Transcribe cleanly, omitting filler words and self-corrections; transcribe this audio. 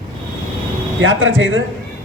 യാത്ര ചെയ്ത്.